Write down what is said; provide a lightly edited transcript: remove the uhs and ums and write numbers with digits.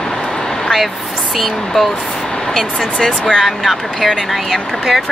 I've seen both instances where I'm not prepared and I am prepared for.